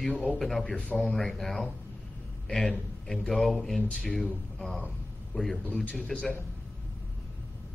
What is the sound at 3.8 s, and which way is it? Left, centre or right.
Speech, centre.